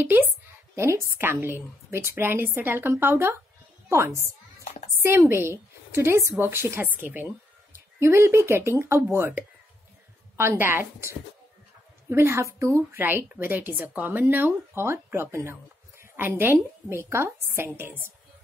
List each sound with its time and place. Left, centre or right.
0.0 s speech: right
0.7 s a woman's voice: right
6.9 s a woman's voice: right
12.9 s a woman's voice: right
14.7 s a woman's voice: right